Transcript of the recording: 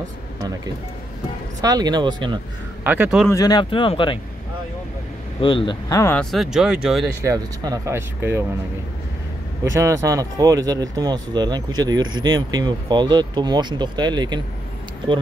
Manaki. Salgina bosgan. Aka, tormoz yonyaptimi ham qarang. Ha, yondi. Bo'ldi. Hammasi joy-joyida ishlayapti. Hech qanaqa ошибка yo'q manaki. O'sha narsani qilib olinglar, iltimos sizlardan. Ko'chada yurish juda ham qiyin bo'lib qoldi. Mashina to'xtaydi, lekin.